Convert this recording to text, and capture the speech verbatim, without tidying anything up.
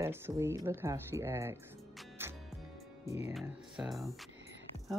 That's sweet. Look how she acts. Yeah, so.